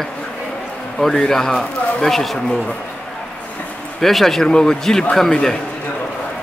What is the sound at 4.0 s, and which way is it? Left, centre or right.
A man's voice, centre.